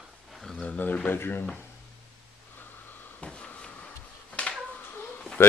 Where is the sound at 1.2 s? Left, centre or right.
Left.